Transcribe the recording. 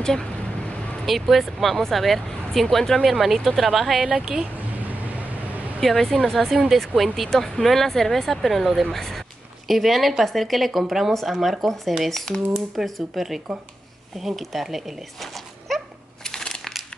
Y pues vamos a ver si encuentro a mi hermanito, trabaja él aquí. Y a ver si nos hace un descuentito, no en la cerveza, pero en lo demás. Y vean el pastel que le compramos a Marco, se ve súper, súper rico. Dejen quitarle el este.